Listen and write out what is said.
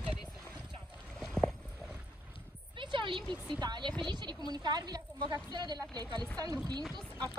Adesso lo facciamo. Special Olympics Italia è felice di comunicarvi la convocazione dell'atleta Alessandro Pintus.